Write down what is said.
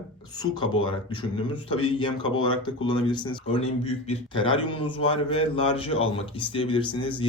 Su kabı olarak düşündüğümüz, tabii yem kabı olarak da kullanabilirsiniz. Örneğin büyük bir teraryumunuz var ve large'ı almak isteyebilirsiniz.